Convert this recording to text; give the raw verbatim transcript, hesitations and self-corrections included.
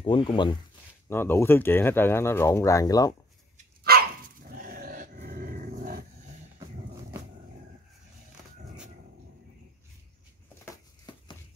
Cuốn của mình nó đủ thứ chuyện hết trơn á, nó rộn ràng dữ lắm.